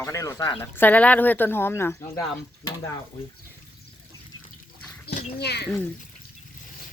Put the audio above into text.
ก็ได้รสชาตินะ ใส่ละลายด้วยต้นหอมนะ น้องดำน้องดาวอุ้ย อีกอย่าง อืม